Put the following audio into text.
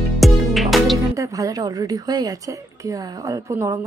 তো আমাদের এখানটায় ভাজাটা অলরেডি হয়ে গেছে, অল্প নরম।